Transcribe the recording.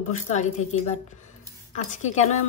অভ্যস্ত আগে থেকেই, বাট আজকে কেন।